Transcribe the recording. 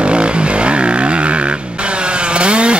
(no speech)